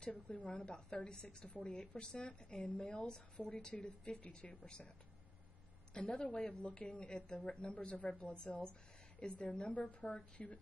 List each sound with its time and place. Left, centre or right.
0.1 s a woman's voice: left
5.9 s a woman's voice: left